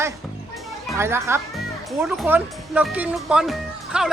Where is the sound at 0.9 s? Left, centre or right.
Centre.